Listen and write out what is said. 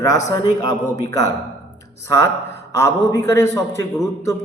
রাসায়নিক আবহবিকার। 7, আবহবিকারের সবচেয়ে গুরুত্বপূর্ণ।